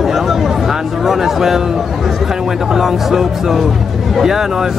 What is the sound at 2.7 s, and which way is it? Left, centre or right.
Speech, centre.